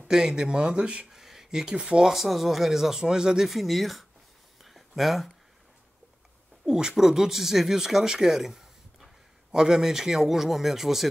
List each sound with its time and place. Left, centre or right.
0.0 s speech: centre
1.1 s a sound: centre
1.8 s speech: right
2.0 s speech: centre
3.4 s speech: centre
4.6 s a sound: centre
6.6 s a man's voice: centre